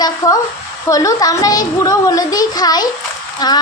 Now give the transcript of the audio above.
দেখো হলুদ, আমরা এই গুঁড়ো হলুদই খাই।